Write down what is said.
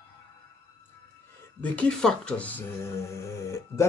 The key factors that